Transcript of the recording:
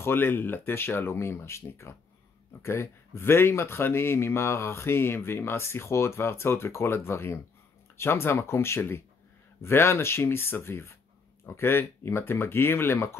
ללטש יהלומים, מה שנקרא, אוקיי? ועם התכנים, עם הערכים, ועם השיחות וההרצאות וכל הדברים. שם זה המקום שלי. והאנשים מסביב, אוקיי? אם אתם מגיעים למקום